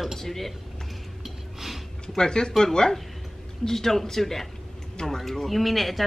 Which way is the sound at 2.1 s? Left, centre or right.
Centre.